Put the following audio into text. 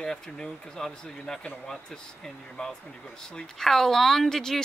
Afternoon, because obviously you're not going to want this in your mouth when you go to sleep. How long did you